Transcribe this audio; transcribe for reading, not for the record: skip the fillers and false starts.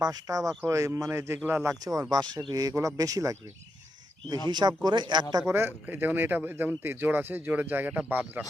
বাঁশটা বা মানে যেগুলা লাগছে বাঁশের এগুলা বেশি লাগবে, কিন্তু হিসাব করে একটা করে, যেমন এটা যেমন জোড় আছে, জোড়ের জায়গাটা বাদ রাখা।